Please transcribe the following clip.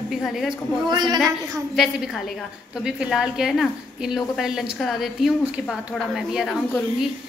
भी खा लेगा, इसको बहुत पसंद है, वैसे भी खा लेगा। तो अभी फ़िलहाल क्या है ना, इन लोगों को पहले लंच करा देती हूँ, उसके बाद थोड़ा मैं भी आराम करूँगी।